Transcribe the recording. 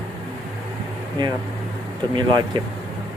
เนี่ยครับจะมีรอยเก็บ